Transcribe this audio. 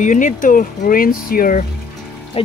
You need to rinse your, I